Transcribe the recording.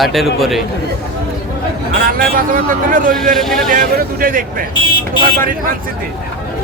হাটের উপরে। আর আল্লাহ বাঁচাবার জন্য রবিবারের দিনে দেখা করে দুটাই দেখবে তোমার বাড়ির ফান্সিতে।